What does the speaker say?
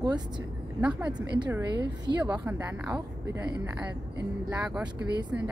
August nochmal zum Interrail, 4 Wochen dann auch wieder in Lagos gewesen, in der